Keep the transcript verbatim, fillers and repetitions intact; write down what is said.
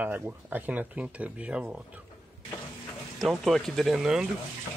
Água aqui na Twin Tub, já volto. Então tô aqui drenando.